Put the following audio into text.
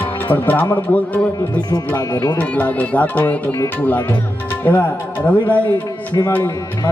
પણ બ્રાહ્મણ બોલતો હોય એટલે મીઠું જ લાગે, રોડું જ લાગે, ગાતો હોય તો મીઠું લાગે. એવા રવિભાઈ શ્રીમાળી.